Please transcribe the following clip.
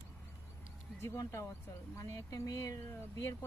জীবনটা অচল। মানে একটা মেয়ের বিয়ের পর।